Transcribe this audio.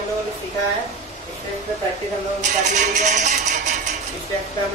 लोगों ने सीखा है। स्टेप्स पे प्रैक्टिस हम लोगों ने काफ़ी ली है। स्टेप्स पे हम।